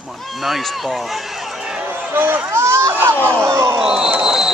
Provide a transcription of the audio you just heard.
Nice ball.